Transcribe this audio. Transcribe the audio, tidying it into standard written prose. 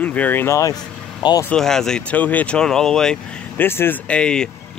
Very nice. Also has a tow hitch on it all the way. This is a